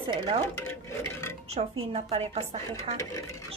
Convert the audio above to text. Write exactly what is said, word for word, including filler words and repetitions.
سألوا شوفينا الطريقة الصحيحة.